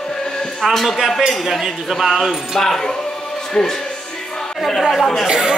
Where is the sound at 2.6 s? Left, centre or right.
Centre.